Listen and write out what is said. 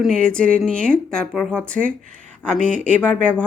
নেড়ে চেড়ে নিয়ে তারপর হচ্ছে আমি এবার ব্যবহার।